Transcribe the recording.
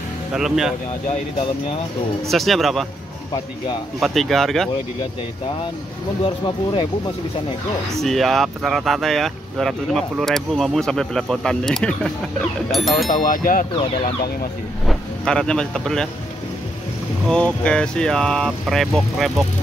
Dalamnya. Pokoknya aja ini dalamnya tuh. Size-nya berapa? 43. 43 harga? Boleh dilihat jahitan. Cuma 250.000 masih bisa nego. Siap, rata-rata ya. 250.000 ngomong sampai belepotan nih. Yang tahu-tahu aja tuh ada lambangnya masih. Karetnya masih tebel ya. Oke, siap. Rebok, rebok.